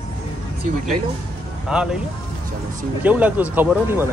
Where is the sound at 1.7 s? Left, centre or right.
Centre.